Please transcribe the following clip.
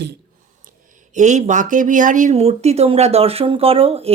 এই বাঁকে বিহারীর মূর্তি তোমরা দর্শন করো।